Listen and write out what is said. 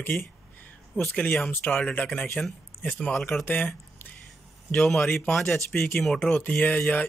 की, उसके लिए हम star delta connection इस्तेमाल करते हैं। जो हमारी 5 HP की मोटर होती है या।